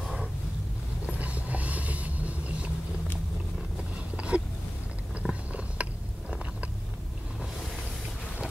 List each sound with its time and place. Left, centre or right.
1.2 s vehicle: right
3.9 s a sound: centre
5.2 s biting: right